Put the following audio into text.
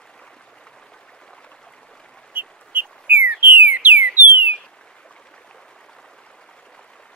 (no speech)